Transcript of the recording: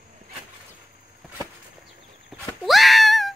Wow!